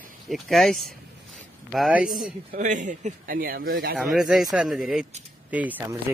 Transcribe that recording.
21, 22। अनि हाम्रो चाहिँ सबभन्दा धेरै 23 हाम्रो चाहिँ।